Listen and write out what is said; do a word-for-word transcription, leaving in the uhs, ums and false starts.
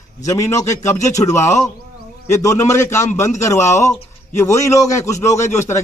जमीनों के कब्जे छुड़वाओ, ये दो नंबर के काम बंद करवाओ। ये वही लोग हैं, कुछ लोग हैं जो इस तरह।